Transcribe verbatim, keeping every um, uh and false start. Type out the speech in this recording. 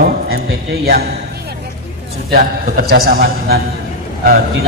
M P D yang sudah bekerja sama dengan uh, Dinas.